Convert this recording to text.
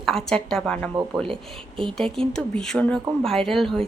আচারটা বানাবো বলে। এইটা কিন্তু ভীষণ রকম ভাইরাল হয়েছে।